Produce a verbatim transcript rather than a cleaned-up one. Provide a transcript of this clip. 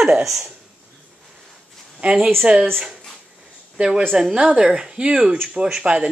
This. And he says there was another huge bush by the